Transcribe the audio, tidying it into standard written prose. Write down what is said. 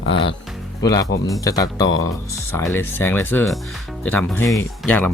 เวลาผมจะตัดต่อสายแสงเลเซอร์ จะทำให้ยากลำ